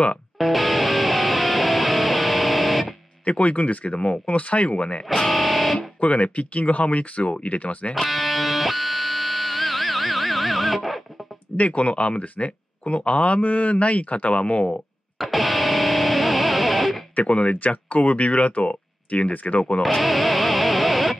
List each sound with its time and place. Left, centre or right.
0.4 s music: centre
3.3 s speech: left
5.2 s music: centre
5.9 s speech: left
7.9 s music: centre
11.5 s speech: left
13.4 s speech: left
15.1 s music: centre
17.1 s speech: left
17.6 s speech: left
19.8 s music: centre